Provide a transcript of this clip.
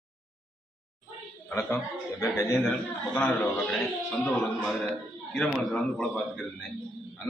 வணக்கம், என் பேர் கஜேந்திரன். கொத்தனார் பார்க்குறேன். சொந்த ஊர் வந்து மதுரை. கீரமங்கலத்தில் வந்து குலை பார்த்துக்கிட்டு இருந்தேன். அங்கே.